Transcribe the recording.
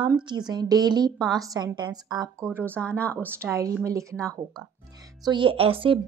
चीज़ें daily 5 sentence आपको रोज़ाना उस डायरी में लिखना होगा। सो ये ऐसे।